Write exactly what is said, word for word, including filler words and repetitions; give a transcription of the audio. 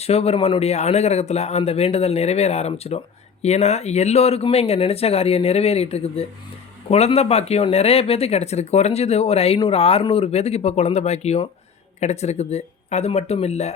சிவபெருமானுடைய அனுகிரகத்தில் அந்த வேண்டுதல் நிறைவேற ஆரம்பிச்சிடும். ஏன்னா எல்லோருக்குமே இங்கே நினச்ச காரியம் நிறைவேறிட்டு இருக்குது. குழந்த பாக்கியம் நிறைய பேர்த்துக்கு கிடச்சிருக்கு. குறைஞ்சது ஒரு ஐநூறு ஆறுநூறு பேர்த்துக்கு இப்போ குழந்த பாக்கியம் கிடச்சிருக்குது. அது மட்டும் இல்லை.